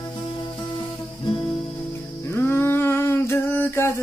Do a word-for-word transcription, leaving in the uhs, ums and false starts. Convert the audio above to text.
दिल का।